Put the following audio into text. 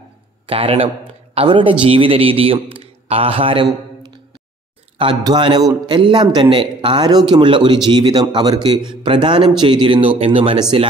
കാരണം അവരുടെ ജീവിത രീതിയും ആഹാരവും അധ്വാനവും എല്ലാം തന്നെ ആരോഗ്യമുള്ള ഒരു ജീവിതം അവർക്ക് പ്രദാനം ചെയ്തിരുന്നു എന്ന് മനസ്സിലാ.